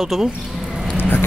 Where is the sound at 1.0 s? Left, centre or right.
Left.